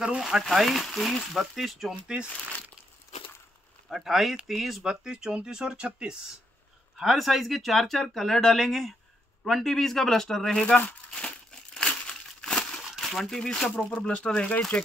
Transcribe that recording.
करूं 28, 30, 32, 34, 28, 30, 32, 34 और 36, हर साइज के 4-4 कलर डालेंगे। 20 पीस का ब्लस्टर रहेगा, 20 पीस का प्रॉपर ब्लस्टर रहेगा। ये चेक।